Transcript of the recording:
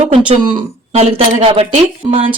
కొంచెం నలుగుతుంది కాబట్టి మనం.